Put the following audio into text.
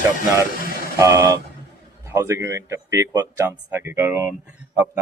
আপনার house এগ্রিমেন্টটা fake হওয়ার chance থাকে, কারণ আপনার।